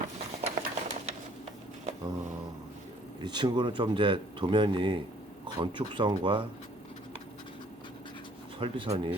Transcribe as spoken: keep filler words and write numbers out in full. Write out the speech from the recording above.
어, 이 친구는 좀 이제 도면이 건축선과 설비선이.